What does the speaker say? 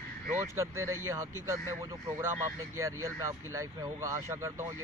रोज करते रहिए। हकीकत में वो जो प्रोग्राम आपने किया रियल में आपकी लाइफ में होगा। आशा करता हूँ ये।